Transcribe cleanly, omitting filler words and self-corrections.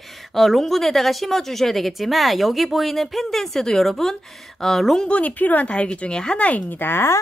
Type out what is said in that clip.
롱분에다가 심어주셔야 되겠지만 여기 보이는 펜덴스도 여러분 롱분이 필요한 다육이 중에 하나입니다.